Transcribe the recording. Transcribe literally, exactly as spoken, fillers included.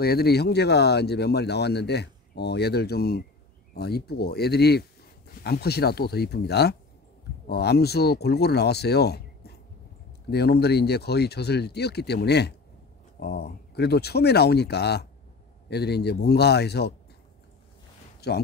얘들이 형제가 이제 몇 마리 나왔는데, 어, 얘들 좀, 어, 이쁘고, 얘들이 암컷이라 또 더 이쁩니다. 어, 암수 골고루 나왔어요. 근데 요놈들이 이제 거의 젖을 띄었기 때문에, 어, 그래도 처음에 나오니까 얘들이 이제 뭔가 해서 좀.